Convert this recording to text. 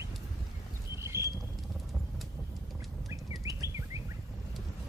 (no speech)